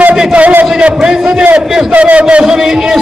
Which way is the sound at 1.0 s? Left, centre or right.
Centre.